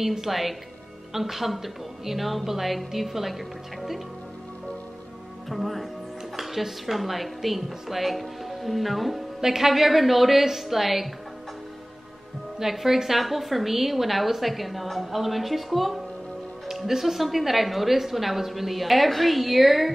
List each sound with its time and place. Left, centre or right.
0.0 s a woman's voice: centre
5.5 s music: centre
6.3 s a woman's voice: centre
12.5 s a woman's voice: centre